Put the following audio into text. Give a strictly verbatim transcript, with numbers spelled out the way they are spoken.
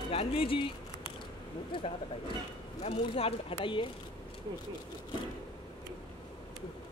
जानवी जी, मुंह से हाथ हटाइए। मैम मुंह से हाथ हटाइए।